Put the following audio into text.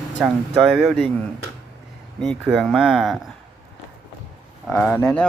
ช่างจอยเวลดิ้ง มีเครื่องมา แนะแนว